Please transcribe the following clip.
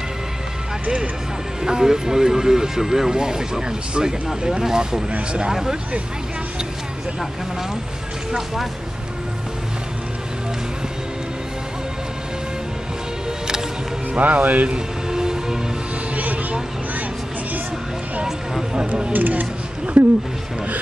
I did it. What are they gonna do, the severe walls up the street? You can walk over there and sit down. I pushed it. Is it not coming on? It's not flashing. Smile, Aiden.